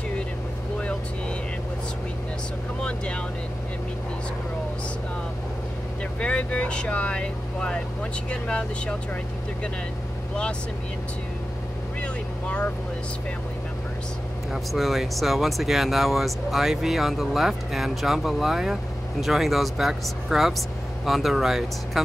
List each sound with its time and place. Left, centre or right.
6.1 s speech: centre
12.0 s vehicle: centre
14.5 s speech: centre